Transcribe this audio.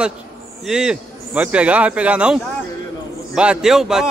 E aí? Vai pegar? Vai pegar não? Bateu, bateu.